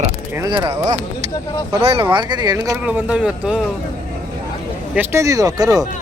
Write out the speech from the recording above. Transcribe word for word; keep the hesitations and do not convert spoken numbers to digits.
ಎಣ್ಗರ. ವಾ, ಪರವಾಗಿಲ್ಲ, ಮಾರ್ಕೆಟಿಗೆ ಎಣ್ಗರುಗಳು ಬಂದವು ಇವತ್ತು. ಎಷ್ಟೇದಿದು ಕರು?